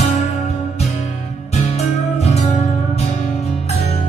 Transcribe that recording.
(no speech)